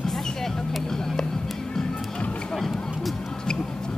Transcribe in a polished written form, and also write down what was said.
That's it. Okay, here we go.